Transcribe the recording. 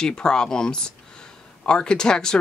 Problems. Architects are